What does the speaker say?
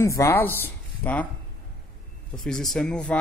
Um vaso, tá? Eu fiz isso aí no vaso.